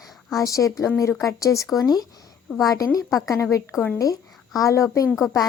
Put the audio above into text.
ఆ షేప్లో మీరు కట్ చేసుకొని వాటిని పక్కన పెట్టుకోండి. ఆలోపు ఇంకో ప్యాన్.